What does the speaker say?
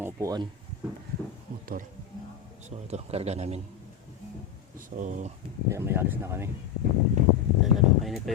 Upuan motor. So ito karga namin. So kaya may alis na kami. Dahil ano, mainit pa.